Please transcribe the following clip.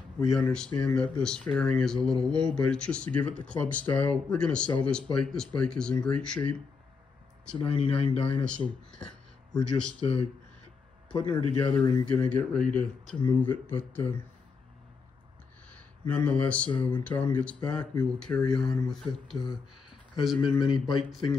We understand that this fairing is a little low, but it's just to give it the club style. We're going to sell this bike. This bike is in great shape. It's a 99 Dyna, so we're just putting her together and going to get ready to move it. But nonetheless, when Tom gets back, we will carry on with it. Hasn't been many bike things.